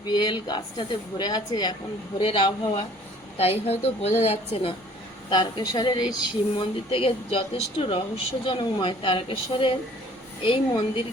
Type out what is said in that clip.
Bell গাছটাতে ভরে আছে, এখন ভোরের আবহাওয়া, তাই হয়তো বোঝা যাচ্ছে না। তারকেশ্বরের এই শিব মন্দির থেকে যথেষ্ট রহস্যজনকময় তারকেশ্বরের এই মন্দির।